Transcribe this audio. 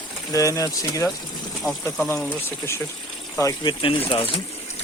Leğenin hepsi gider. Altta kalan olur, sıkışır. Takip etmeniz lazım.